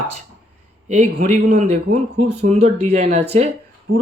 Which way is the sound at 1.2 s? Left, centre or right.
Right.